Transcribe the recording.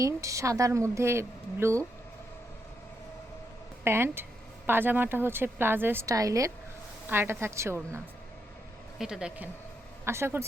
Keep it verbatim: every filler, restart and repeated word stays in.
সাদার মধ্যে blue pant, পাজামাটা হচ্ছে প্লাজো স্টাইলের, আর এটা থাকছে ওড়না। এটা দেখেন, আশা করছি।